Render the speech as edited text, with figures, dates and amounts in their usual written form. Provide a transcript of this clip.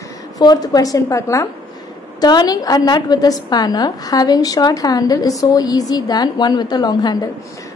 Fourth question பார்க்கலாம். Turning a nut with a spanner having short handle is so easy than one with a long handle.